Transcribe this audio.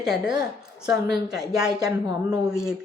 จ้ะเด้อช่องหนึ่งกะยายจันหอมโนวี